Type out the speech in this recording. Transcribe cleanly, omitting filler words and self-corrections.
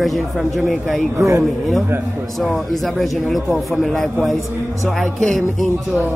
From Jamaica, he grew me, you know. Yeah, so he's a virgin who look out for me likewise. So I came into